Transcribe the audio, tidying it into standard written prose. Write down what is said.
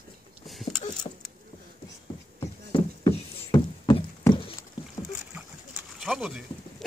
ჩამოდი.